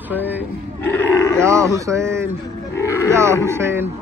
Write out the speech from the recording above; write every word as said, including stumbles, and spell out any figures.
Hussain, या हुसैन, या हुसैन.